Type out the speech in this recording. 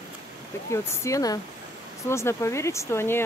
Такие вот стены. Сложно поверить, что они